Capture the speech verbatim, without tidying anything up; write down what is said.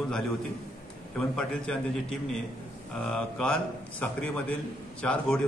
झाली होती. हेमंत पाटीलच्या आणि त्यांच्या टीमने काल साक्रीमधील चार घोडे.